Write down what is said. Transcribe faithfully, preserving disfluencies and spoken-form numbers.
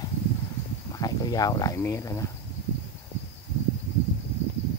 ไม้ก็ยาวหลายเมตรแล้วนะ